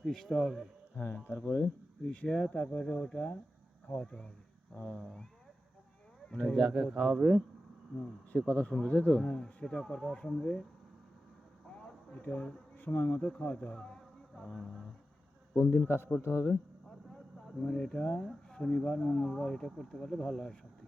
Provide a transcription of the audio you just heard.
পিষতে হবে। হ্যাঁ, তারপরে? পিষে তারপরে ওটা খাওয়াতে হবে। ও, মানে যাকে খাওয়াবে সে কথা শুনবে, তাই তো? হ্যাঁ, সেটা কথা শুনবে। এটা সময় মতো খাওয়াতে হবে। ও, কোন দিন কাজ করতে হবে? তোমার এটা শনিবার মঙ্গলবার এটা করতে পারলে ভালো হয় সব থেকে।